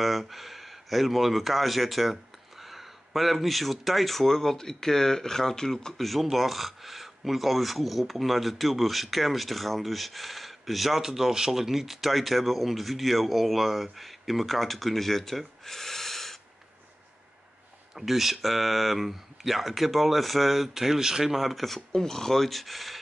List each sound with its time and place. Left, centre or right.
0.0 s speech: centre
5.9 s speech: centre
17.9 s speech: centre